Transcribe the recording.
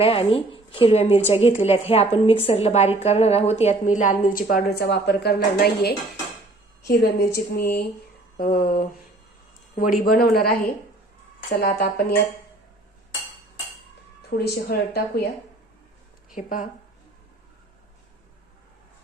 आणि हिरव्या मिरच्या घेतलेल्या आहेत. हे आपण मिक्सरला बारीक करणार आहोत. यात मी लाल मिरची पावडरचा वापर करणार नाहीये. हिरव्या मिरचीत मी वडी बनवणार आहे. चला, आता आपण यात थोडीशी हळद टाकूया. हे पहा.